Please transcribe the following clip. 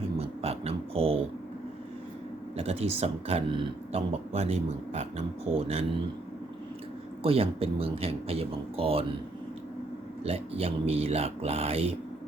เมืองปากน้ำโพ และก็ที่สำคัญต้องบอกว่าในเมืองปากน้ำโพนั้น ก็ยังเป็นเมืองแห่งพญามังกร และยังมีหลากหลาย